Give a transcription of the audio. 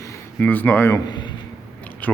Не знаю.